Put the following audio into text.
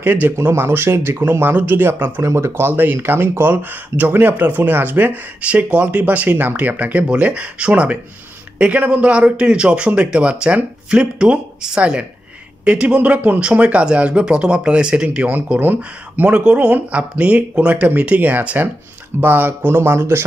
যে কোনো মানুষ যদি আপনার ফোনের মধ্যে কল দেয়, ইনকামিং কল যখনই আপনার ফোনে আসবে সেই কলটি বা সেই নামটি আপনাকে বলে শোনাবে। এখানে বন্ধুরা আরও একটি নিচে অপশন দেখতে পাচ্ছেন, flip two silent. এটি বন্ধুরা কোন সময় কাজে আসবে? প্রথম আপনারা এই সেটিংটি অন করুন। মনে করুন আপনি কোনো একটা মিটিংয়ে আছেন বা কোনো মানুষদের